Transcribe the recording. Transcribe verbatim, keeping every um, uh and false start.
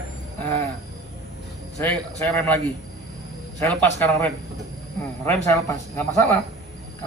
Nah, saya, saya rem lagi. Saya lepas sekarang rem. Hmm, rem saya lepas, nggak masalah.